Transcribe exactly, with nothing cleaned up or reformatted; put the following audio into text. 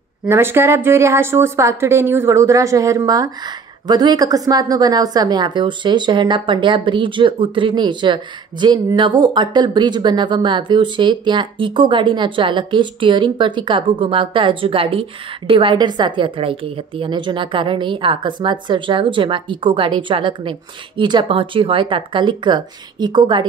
નમસ્કાર, આપ જોઈ રહ્યા છો spark today news. Vadodara શહેરમાં વધુ એક અકસ્માતનો બનાવ સામે આવ્યો છે. શહેરના પંડ્યા બ્રિજ ઉતરીને જ જે નવો અટલ બ્રિજ બનાવવામાં આવ્યો છે, ત્યાં ઇકો ગાડીના ચાલકે સ્ટીયરિંગ પરથી કાબુ ગુમાવતા જ ગાડી ડિવાઈડર સાથે અથડાઈ ગઈ હતી અને જેના કારણે આ અકસ્માત સર્જાયો, જેમાં ઇકો ગાડી ચાલકને ઈજા પહોંચી હોય તાત્કાલિક ઇકો ગાડી.